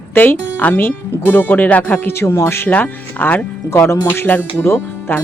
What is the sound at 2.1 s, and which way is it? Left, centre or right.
Speech, left.